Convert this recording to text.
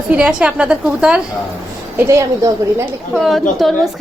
ফিরে আসে আপনাদের কবুতর, এটাই আমি দোয়া করি। না তরমুজ।